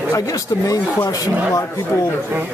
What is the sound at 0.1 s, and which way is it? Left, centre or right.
Speech, left.